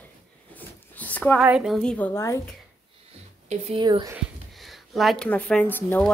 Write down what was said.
Subscribe and leave a like if you like my friends Noah.